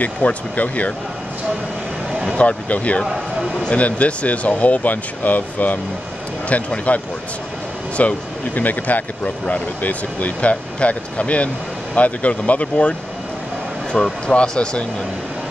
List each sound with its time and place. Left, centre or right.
0.0 s speech: left
2.3 s speech: left
8.0 s speech: left
13.9 s speech: centre